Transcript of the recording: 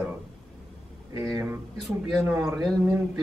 Es un piano realmente